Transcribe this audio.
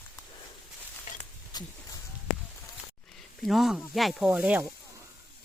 พี่น้อง ยายพ้อแล้ว